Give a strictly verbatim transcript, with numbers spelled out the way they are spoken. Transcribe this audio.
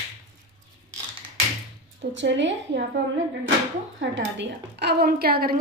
तो चलिए यहाँ पर हमने डंठल को हटा दिया। अब हम क्या करेंगे,